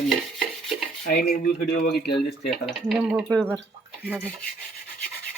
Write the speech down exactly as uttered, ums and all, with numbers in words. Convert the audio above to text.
आईने व्हिडिओ बघितलेला दिसतोय एखादा. लिंबू पिळभर बघ.